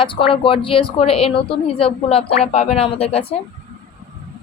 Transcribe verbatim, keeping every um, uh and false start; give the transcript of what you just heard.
কাজ করা গর্জিয়াস করে এই নতুন হিজাবগুলো আপনারা পাবেন আমাদের কাছে।